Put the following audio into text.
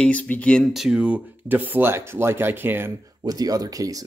Case begin to deflect like I can with the other cases.